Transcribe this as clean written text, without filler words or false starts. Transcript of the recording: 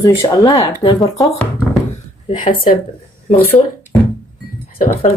ان شاء الله. عندنا البرقوق على حسب مغسول حسب افراد.